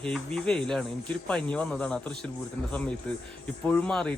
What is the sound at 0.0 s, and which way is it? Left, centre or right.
Speech, centre.